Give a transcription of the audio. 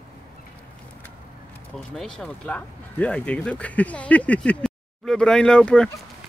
Volgens mij zijn we klaar. Ja, ik denk het ook. Nee. Blubber heen lopen.